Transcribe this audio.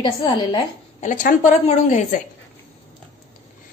असं झालेलं आहे, याला छान परत मळून घ्यायचं आहे.